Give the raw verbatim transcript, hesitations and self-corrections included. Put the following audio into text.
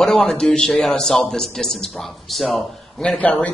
What I want to do is show you how to solve this distance problem. So I'm going to kind of read